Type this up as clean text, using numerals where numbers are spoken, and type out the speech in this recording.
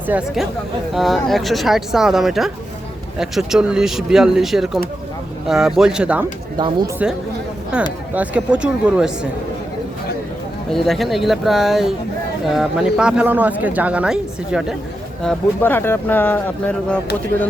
আজকে 160 চা দাম, এটা 140 42 এরকম বলছে দাম, দাম উঠছে। হ্যাঁ, তো আজকে প্রচুর গরু এসছে। এই যে দেখেন, এগুলা প্রায় মানে পা ফেলানো আজকে জায়গা নাই সিটি হাটে। বুধবার হাটের আপনার প্রতিবেদন।